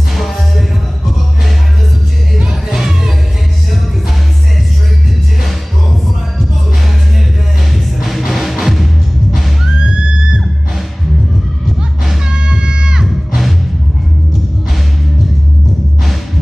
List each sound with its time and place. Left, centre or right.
0.1 s music: centre
2.7 s music: centre
7.7 s music: centre
12.3 s music: centre